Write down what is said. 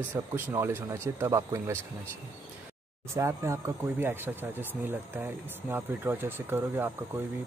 सब कुछ नॉलेज होना चाहिए, तब आपको इन्वेस्ट करना चाहिए। इस ऐप में आपका कोई भी एक्स्ट्रा चार्जेस नहीं लगता है। इसमें आप विड्रॉ जैसे करोगे आपका कोई भी